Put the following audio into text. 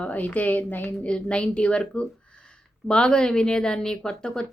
అయితే 90 వరకు బాగా వినేదాన్ని. కొత్త కొత్త.